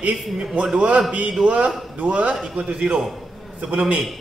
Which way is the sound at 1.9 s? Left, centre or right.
Right.